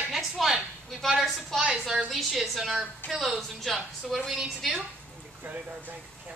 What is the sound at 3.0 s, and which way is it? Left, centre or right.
Speech, left.